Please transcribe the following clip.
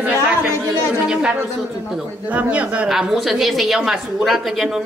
Mânicarlu soțul tău. Amu s-dzãc s-iau măsura, cã de nu.